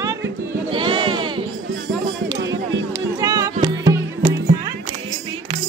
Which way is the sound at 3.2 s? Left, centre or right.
Centre.